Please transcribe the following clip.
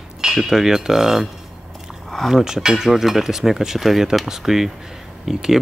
Šita vieta, nu čia taip žodžiu, bet esmė, kad šita vieta paskui iki.